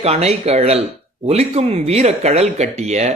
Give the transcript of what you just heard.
கணைக்கழல் ஒலிக்கும் வீரக்கழல் கட்டிய.